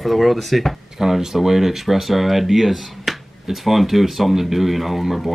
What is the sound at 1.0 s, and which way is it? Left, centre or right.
Speech, centre.